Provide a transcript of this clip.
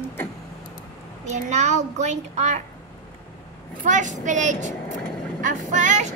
We are now going to our first village. Our first